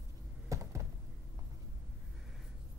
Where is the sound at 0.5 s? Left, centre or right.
Right.